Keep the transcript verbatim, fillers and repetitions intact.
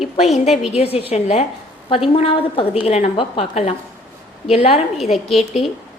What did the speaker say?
இப்போ இந்த வீடியோ செஷனில் பதிமூணாவது பகுதிகளை நம்ம பார்க்கலாம். எல்லாரும் இதை கேட்டு.